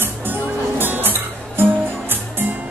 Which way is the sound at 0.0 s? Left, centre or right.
Right.